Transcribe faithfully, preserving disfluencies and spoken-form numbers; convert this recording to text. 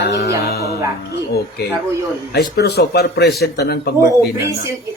Pamilya nga puro eaki. Okay. Karuyon. Ay, pero so far, present tanan pag birthday nana? Oo, present gid.